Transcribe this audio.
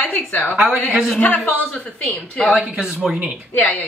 I think so. I like it because it's more. It kind of follows with the theme too. I like it because it's more unique. Yeah.